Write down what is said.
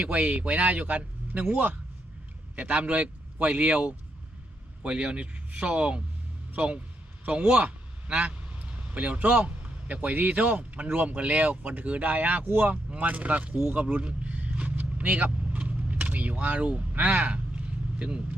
ไกวหน้าอยู่กันหนึ่งหัว แต่ตามด้วยไกวเลียว ไกวเลียวนี่สองหัวนะ ไกวเลียวสองแต่ไกวดีสองมันรวมกันแล้วก็คือได้ห้าขั้วมันก็คู่กับรุ่น นี่ครับ มีอยู่ห้ารูนะ ซึ่ง